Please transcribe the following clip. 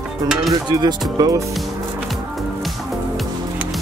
Remember to do this to both.